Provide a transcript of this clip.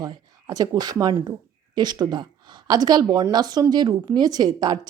হয়। আছে কুষ্মাণ্ড। কেষ্টদা, আজকাল বর্ণাশ্রম যে রূপ নিয়েছে তার।